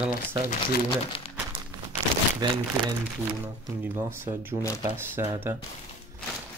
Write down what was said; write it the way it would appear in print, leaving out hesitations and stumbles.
Della stagione 2021, quindi la stagione passata.